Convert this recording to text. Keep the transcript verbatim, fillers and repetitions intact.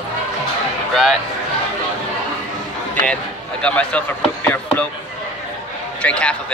Right. Then I got myself a root beer float. Drank half of it.